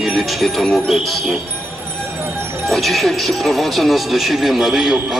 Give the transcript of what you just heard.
Licznie tam obecne. A dzisiaj przyprowadza nas do Ciebie, Maryjo.